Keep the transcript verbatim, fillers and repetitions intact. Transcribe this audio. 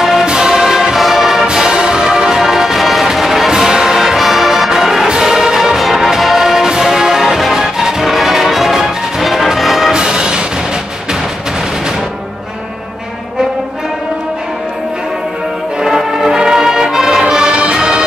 (no speech)